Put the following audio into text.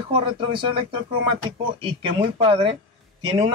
Retrovisor electrocromático y que muy padre, tiene una